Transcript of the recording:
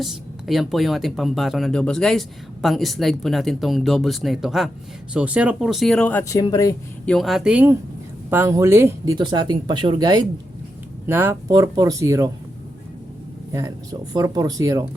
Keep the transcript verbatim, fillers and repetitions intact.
Ayan po yung ating pambato na doubles, guys. Pang-slide po natin tong doubles na ito ha. So zero four zero at syempre yung ating panghuli dito sa ating pa-sure guide na four four zero. Yan. So four four zero.